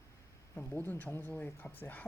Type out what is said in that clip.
그럼 모든 정수의 값의 합.